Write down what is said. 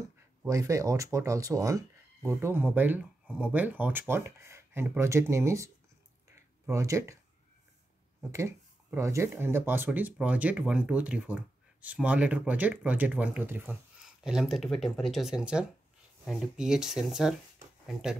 Wi-Fi hotspot also on. Go to mobile hotspot, and project name is project. Okay, project, and the password is project 1234. Small letter project, project 1234. LM35 temperature sensor and pH sensor and